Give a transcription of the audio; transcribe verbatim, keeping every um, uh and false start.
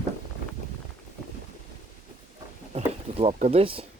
Тут лапка десь.